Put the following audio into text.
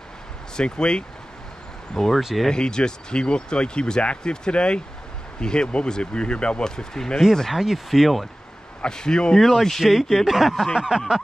Sink weight. Lures, yeah. And he looked like he was active today. He hit, what was it? We were here about, what, 15 minutes? Yeah, but how you feeling? I feel shaky. You're like shaking. I'm shaky.